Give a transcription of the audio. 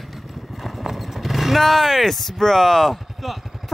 Nice, bro.